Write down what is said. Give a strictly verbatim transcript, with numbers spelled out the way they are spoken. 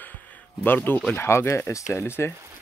برضو الحاجة الثالثة.